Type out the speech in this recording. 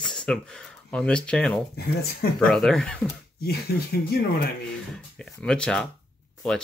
On this channel, brother. You know what I mean. Yeah, Machop, Fletch.